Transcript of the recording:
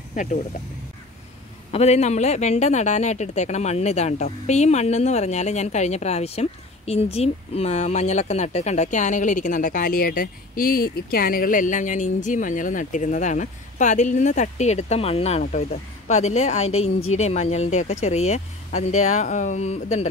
നട്ടു കൊടുക്കാം. അപ്പോൾ ഇത് നമ്മൾ വെണ്ട നടാനായിട്ട് എടുത്തേക്കണ മണ്ണ് ഇതാണ് കേട്ടോ. അപ്പോൾ ഈ മണ്ണെന്ന് പറഞ്ഞാൽ ഞാൻ കഴിഞ്ഞ പ്രാവശ്യം ഇഞ്ചിയും മഞ്ഞളൊക്കെ നട്ട് കണ്ടോ, ക്യാനുകൾ ഇരിക്കുന്നുണ്ട് കാലിയായിട്ട്. ഈ ക്യാനുകളിലെല്ലാം ഞാൻ ഇഞ്ചിയും മഞ്ഞളും നട്ടിരുന്നതാണ്. അപ്പോൾ അതിൽ നിന്ന് തട്ടിയെടുത്ത മണ്ണാണ് കേട്ടോ ഇത്. അപ്പോൾ അതിൽ അതിന്റെ ഇഞ്ചിയുടെയും മഞ്ഞളിന്റെയൊക്കെ ചെറിയ അതിന്റെ ആ ഇതുണ്ടല്ലോ.